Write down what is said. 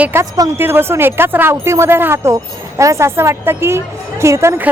एकाच पंक्तीत बसून एकाच रावतीमध्ये राहतो, त्यावेळेस असं वाटतं की कीर्तन.